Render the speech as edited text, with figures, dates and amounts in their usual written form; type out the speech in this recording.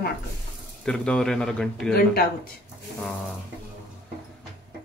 ಮಾಡ್ಕೋಬೇಕು. ತಿರ್ಗ್ದವ್ರು ಏನಾರ ಗಂಟು ಗಂಟಾಗುತ್ತೆ. ಹಾಂ.